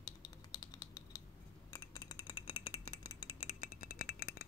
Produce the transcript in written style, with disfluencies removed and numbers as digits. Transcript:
(no speech)